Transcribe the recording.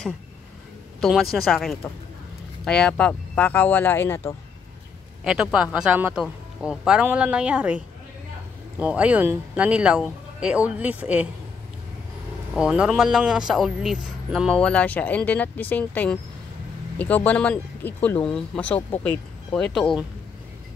2 months na sa akin to. Kaya pakawalain na to. Ito pa, kasama to. Oh, parang wala nangyari. Oh, ayun, nanilaw. Eh, old leaf eh. Oh, normal lang sa old leaf na mawala siya. And then at the same time, ikaw ba naman ikulong, masuffocate. Oh, ito oh.